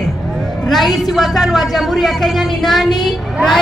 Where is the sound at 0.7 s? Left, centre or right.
Centre.